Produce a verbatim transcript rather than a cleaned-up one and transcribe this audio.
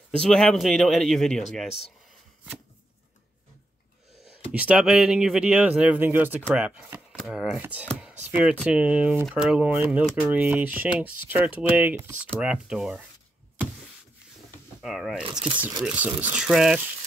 This is what happens when you don't edit your videos, guys. You stop editing your videos and everything goes to crap. Alright. Spiritomb, Purrloin, Milcery, Shinx, Turtwig, Straptor. Alright, let's get rid of some of this trash.